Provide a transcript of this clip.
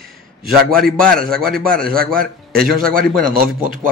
Jaguaribara, região Jaguaribana, 9.4.